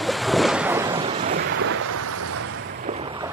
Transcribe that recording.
(no speech)